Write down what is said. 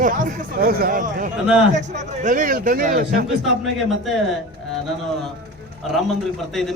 ನನ್ನ ಶಂಕುಸ್ಥಾಪನೆಗೆ ಮತ್ತೆ ನಾನು ರಾಮ ಮಂದಿರಕ್ಕೆ ಬರ್ತಾ ಇದ್ದೀನಿ.